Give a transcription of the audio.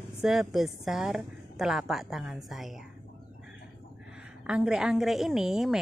sebesar telapak tangan saya. Anggrek-anggrek ini